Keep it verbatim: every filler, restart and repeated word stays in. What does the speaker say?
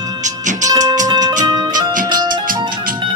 (no speech)